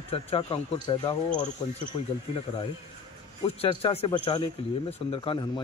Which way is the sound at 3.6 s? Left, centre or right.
Centre.